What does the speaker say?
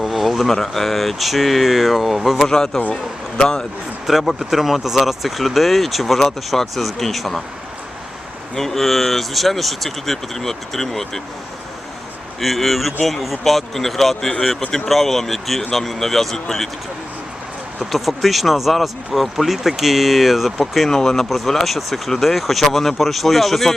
Володимир, чи ви вважаєте, да, треба підтримувати зараз цих людей, чи вважаєте, що акція закінчена? Ну, звичайно, що цих людей потрібно підтримувати. І в будь-якому випадку не грати по тим правилам, які нам нав'язують політики. Тобто фактично зараз політики покинули на призволяще цих людей, хоча вони пройшли 600 Да, вони